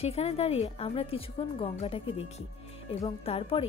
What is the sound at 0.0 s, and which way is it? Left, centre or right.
Speech, left.